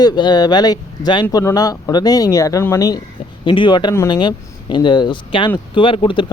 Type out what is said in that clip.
வேலை ஜாயின் பண்ணணுன்னா உடனே நீங்கள் அட்டன் பண்ணி இன்டர்வியூ அட்டன் பண்ணுங்கள். இந்த ஸ்கேன் QR கொடுத்துருக்காங்க.